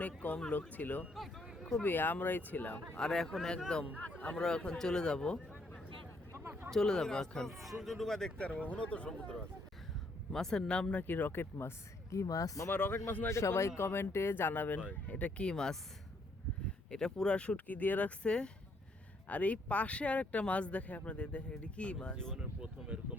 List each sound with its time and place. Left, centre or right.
0.0 s speech: left
1.1 s speech: centre
1.8 s speech: left
3.0 s speech: centre
4.0 s a sound: left
4.4 s a man's voice: centre
8.4 s speech: left
11.0 s speech: left
12.1 s speech: left
12.7 s speech: left
13.3 s speech: left; by 15.8 s centre
16.9 s speech: centre; by 18.1 s left
18.2 s speech: centre
22.4 s speech: centre